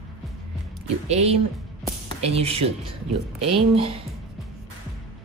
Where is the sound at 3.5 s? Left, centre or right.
Centre.